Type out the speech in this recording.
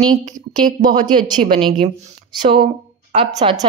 Cake बहुत ही अच्छी बनेगी। सो आप साथ साथ।